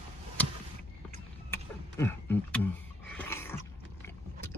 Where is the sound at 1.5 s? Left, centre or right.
Centre.